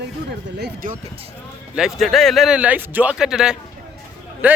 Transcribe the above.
Life jacket. Life day, എല്ലാവരും life ജോക്കറ്റ് day.